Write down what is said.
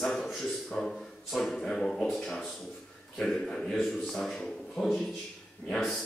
Za to wszystko, co minęło od czasów, kiedy Pan Jezus zaczął obchodzić miasto.